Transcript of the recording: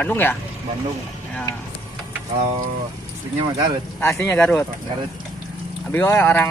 Bandung ya? Bandung. Ya. Kalau aslinya mah Garut. Aslinya Garut. Garut. Abi orang.